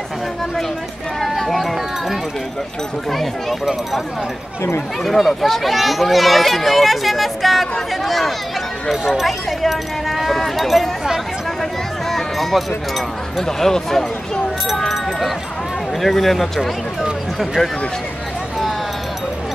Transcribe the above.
頑張りました。本部で競争ドラマの方が油がこれなら確かに子供の足に合わせる。いらっしゃいますか、昴生君。意外と。はい、さようなら。頑張りました。今日頑張りました。頑張ったじゃん。なんだ早かったな。ぐにゃぐにゃになっちゃうかと思ったけど、意外とできた。